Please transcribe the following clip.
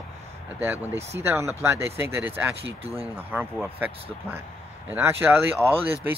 That when they see that on the plant, they think that it's actually doing harmful effects to the plant. And actually, all it is